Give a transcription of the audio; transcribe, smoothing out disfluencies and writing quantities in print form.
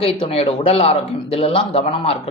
துணையோட உடல் ஆரோக்கியம், இதிலெல்லாம் கவனமாக இருக்கணும்.